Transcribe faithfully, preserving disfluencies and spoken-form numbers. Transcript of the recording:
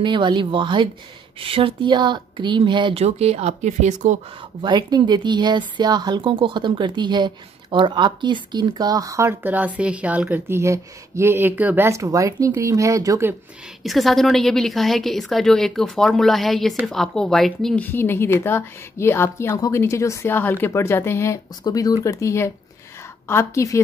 वाली वाहिद शर्तिया क्रीम है जो कि आपके फेस को वाइटनिंग देती है, स्याह हलकों को ख़त्म करती है और आपकी स्किन का हर तरह से ख्याल करती है। ये एक best whitening cream है जो कि इसके साथ इन्होंने ये भी लिखा है कि इसका जो एक फार्मूला है ये सिर्फ आपको वाइटनिंग ही नहीं देता, ये आपकी आंखों के नीचे जो स्याह हल्के पड़ जाते हैं उसको भी दूर करती है, आपकी फेस।